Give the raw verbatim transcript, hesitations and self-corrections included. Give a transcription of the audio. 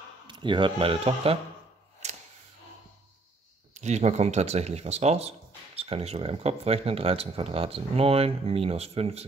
Ihr hört meine Tochter. Diesmal kommt tatsächlich was raus. Das kann ich sogar im Kopf rechnen. drei zum Quadrat sind neun, minus fünf.